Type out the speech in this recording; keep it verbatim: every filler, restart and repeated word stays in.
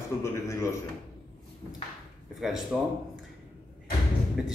Αυτών των εκδηλώσεων. Ευχαριστώ. Με τη